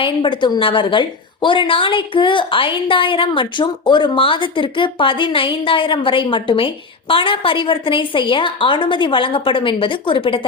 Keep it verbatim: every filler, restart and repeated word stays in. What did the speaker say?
பயன்படுத்தும் நபர்கள் ஒரு நாளைக்கு ஐந்தாயிரம் மற்றும் ஒரு மாதத்திற்கு பதினைந்தாயிரம் வரை மட்டுமே பண பரிவர்த்தனை செய்ய அனுமதி வழங்கப்படும் என்பது குறிப்பிடத்தக்கது.